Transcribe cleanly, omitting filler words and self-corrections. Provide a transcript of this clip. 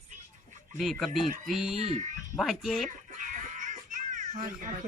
บีบกับบีบฟรีบ่ให้เจ็บ